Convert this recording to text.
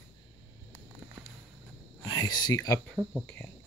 I see a purple cat.